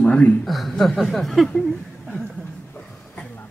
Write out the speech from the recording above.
Mari.